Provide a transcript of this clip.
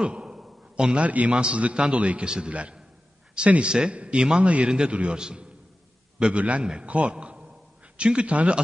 Onlar imansızlıktan dolayı kesildiler. Sen ise imanla yerinde duruyorsun. Böbürlenme, kork. Çünkü Tanrı